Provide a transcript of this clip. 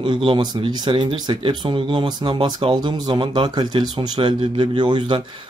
Uygulamasını bilgisayara indirirsek Epson uygulamasından baskı aldığımız zaman daha kaliteli sonuçlar elde edilebiliyor. O yüzden